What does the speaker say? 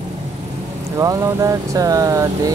You all know that.